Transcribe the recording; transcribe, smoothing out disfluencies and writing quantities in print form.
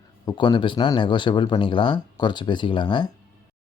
உட்காந்து பேசினா நெகோசியபிள் பண்ணிக்கலாம், குறைச்சி பேசிக்கலாங்க.